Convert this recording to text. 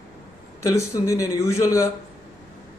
తెలుస్తుంది. నేను యూజువల్గా